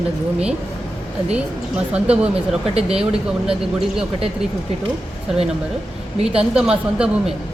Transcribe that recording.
భూమి అది మా సొంత భూమి సార్. ఒకటే దేవుడికి ఉన్నది గుడిది ఒకటే 352 సర్వే నెంబరు, మిగతాంతా మా సొంత భూమి.